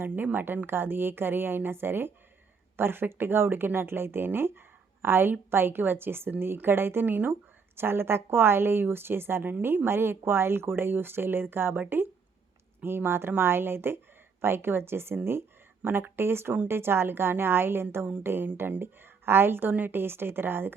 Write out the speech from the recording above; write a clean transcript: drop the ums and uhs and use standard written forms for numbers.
అండి, మటన్ కాదు ఏ కర్రీ అయినా సరే పర్ఫెక్ట్గా ఉడికినట్లయితేనే ఆయిల్ పైకి వచ్చేస్తుంది. ఇక్కడైతే నేను చాలా తక్కువ ఆయిలే యూస్ చేశానండి, మరీ ఎక్కువ ఆయిల్ కూడా యూస్ చేయలేదు కాబట్టి ఈ మాత్రం ఆయిల్ అయితే పైకి వచ్చేసింది. మనకు టేస్ట్ ఉంటే చాలు, కానీ ఆయిల్ ఎంత ఉంటే ఏంటండి, ఆయిల్తోనే టేస్ట్ అయితే రాదు.